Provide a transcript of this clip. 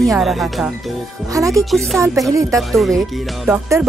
आ रहा था। हालांकि कुछ साल पहले तक तो वे डॉक्टर।